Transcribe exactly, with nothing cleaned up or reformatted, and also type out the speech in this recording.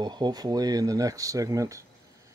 Hopefully in the next segment.